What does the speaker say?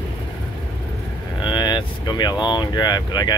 It's gonna be a long drive because I got